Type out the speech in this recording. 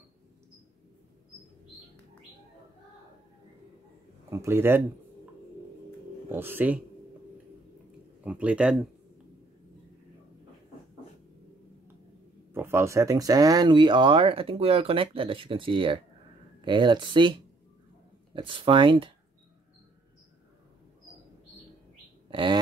Completed. We'll see. Completed. Profile settings, and I think we are connected, as you can see here. Okay, let's see. Let's find.